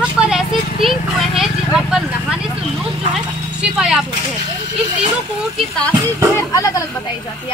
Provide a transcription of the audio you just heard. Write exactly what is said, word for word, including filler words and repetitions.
पर ऐसे तीन कुएं हैं जहाँ पर नहाने से लोग जो है शिफायाब होते हैं। इन तीनों कुओं की तासीर जो है अलग अलग बताई जाती है।